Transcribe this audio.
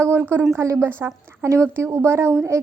गोल करून खाली बसा आणि मग ती उभा राहून एक.